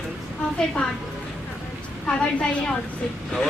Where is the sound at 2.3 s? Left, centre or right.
Centre.